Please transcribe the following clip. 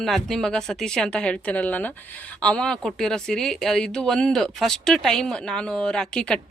ನಾದ್ನಿ ಮಗ ಸತೀಶ ಅಂತ ಹೇಳ್ತೀನಲ್ಲ ನಾನು, ಅವ ಕೊಟ್ಟಿರೋ ಸೀರೆ ಇದು. ಒಂದು ಫಸ್ಟ್ ಟೈಮ್ ನಾನು ರಾಖಿ.